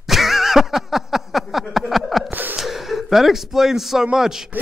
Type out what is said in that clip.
That explains so much.